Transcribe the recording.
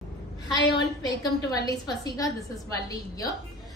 Hi all, welcome to Valli's Vaseega. This is Valli here.